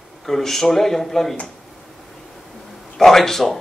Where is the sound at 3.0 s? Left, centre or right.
Centre.